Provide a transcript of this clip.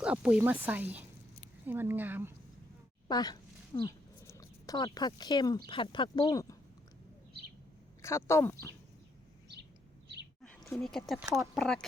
เอาปุ๋ยมาใส่ ให้มันงาม ไป ทอดผักเค็มผัดผักบุ้ง ข้าวต้ม ทีนี้ก็จะทอดปลา